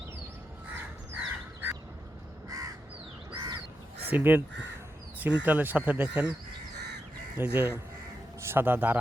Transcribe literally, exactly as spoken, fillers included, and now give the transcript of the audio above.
সিমের সিমটালের সাথে দেখেন এই যে সাদা দাঁড়া।